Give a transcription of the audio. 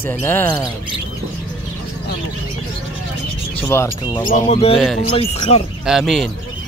سلام، تبارك الله، اللهم بارك، الله يسخر. امين.